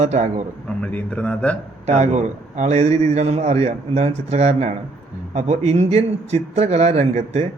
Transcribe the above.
ടാഗോർ. അമരീന്ദ്രനാഥ ടാഗോർ ആൾ ഏത് രീതിയിലാണ് നമ്മൾ അറിയാം, എന്താണ്? ചിത്രകാരനാണ്. അപ്പോൾ ഇന്ത്യൻ ചിത്രകലാരംഗത്ത്